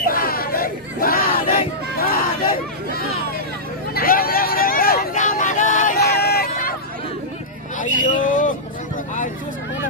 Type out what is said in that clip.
Ayo.